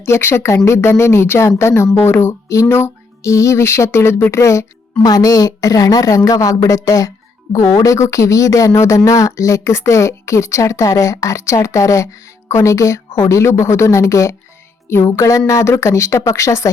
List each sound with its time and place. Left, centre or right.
0.0 s a woman's voice: left
5.0 s a woman's voice: left
14.8 s speech: left
15.6 s speech: left